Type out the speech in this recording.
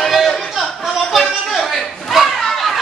Lama banget.